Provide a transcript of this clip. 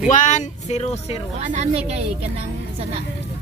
100. Kuan ani kay kanang sana.